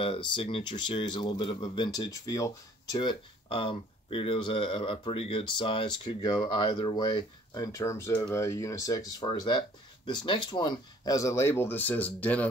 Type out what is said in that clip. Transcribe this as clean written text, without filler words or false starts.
Signature Series, a little bit of a vintage feel to it. Figured it was a pretty good size, could go either way in terms of unisex as far as that. This next one has a label that says Denim.